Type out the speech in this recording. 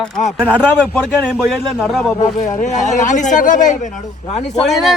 నడరా బాబు, ఇప్పటికైనా ఏం పోయేది లేదు, నడరా బాబు. అరే, రాణిస్తాడా బే? రాణిస్తాడా?